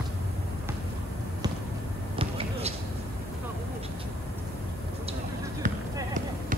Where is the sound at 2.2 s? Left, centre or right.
Centre.